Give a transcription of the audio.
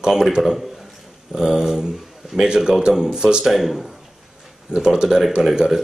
Comedy படம். Major Gautham first time இந்த படத்தை டைரக்ட் பண்ணியிருக்காரு.